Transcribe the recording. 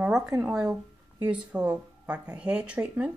Moroccanoil used for like a hair treatment.